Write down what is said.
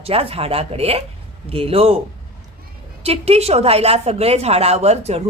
झाडाकडे गेलो. चिठ्ठी शोधायला सगळे झाडावर चढू.